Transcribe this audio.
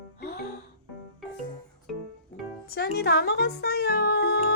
지안이 다 먹었어요.